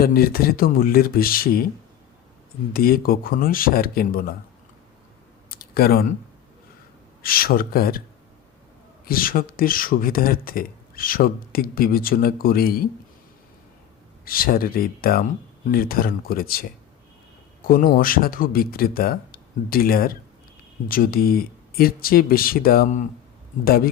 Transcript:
নির্ধারিত মূল্যের বেশি দিয়ে কখনোই সার কিনব না, কারণ সরকার কৃষকদের সুবিধার্থে সব দিক বিবেচনা করেই সারের এই দাম নির্ধারণ করেছে। কোনো অসাধু বিক্রেতা, ডিলার যদি এর চেয়ে বেশি দাম দাবি।